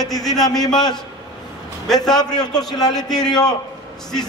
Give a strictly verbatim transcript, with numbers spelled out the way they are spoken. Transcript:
Τη δύναμή μας μεθαύριο στο συλλαλητήριο στις